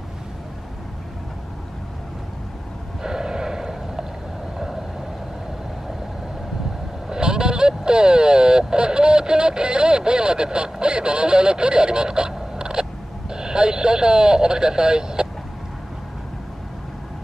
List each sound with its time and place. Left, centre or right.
3.0 s gasp: centre
7.1 s vehicle: centre
13.3 s speech: centre